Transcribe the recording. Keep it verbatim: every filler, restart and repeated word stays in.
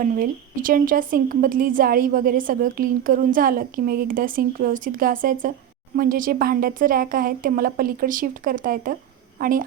बनवेल. किचनच्या सिंकमधली जाळी वगैरे सगळं क्लीन करून झालं की मग एकदा सिंक व्यवस्थित घासायचं, म्हणजे जे भांड्याचं रॅक आहे ते मला पलीकडे शिफ्ट करता येतं. आणि.